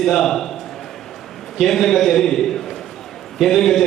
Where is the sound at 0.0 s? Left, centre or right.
Centre.